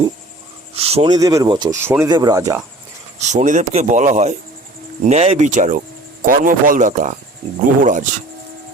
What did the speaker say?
শনিদেবের বছর, শনিদেব রাজা। শনিদেবকে বলা হয় ন্যায় বিচারক, কর্মফলদাতা, গ্রহরাজ।